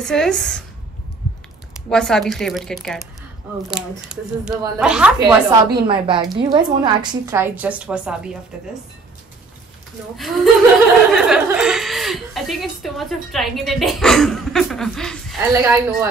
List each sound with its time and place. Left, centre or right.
0.0 s a woman's voice: centre
1.7 s a woman's voice: centre
10.1 s a woman's voice: centre
15.5 s speech: centre